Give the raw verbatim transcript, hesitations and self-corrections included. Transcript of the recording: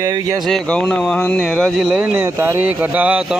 આવી ગયા છે ઘઉંના વાહનની હરાજી લઈને, તારીખ અઢાર ત્રણ.